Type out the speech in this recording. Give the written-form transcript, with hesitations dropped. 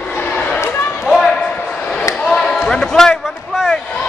Run the play, run the play.